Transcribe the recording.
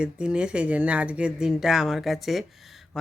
দিনে, সেই জন্য আজকের দিনটা আমার কাছে।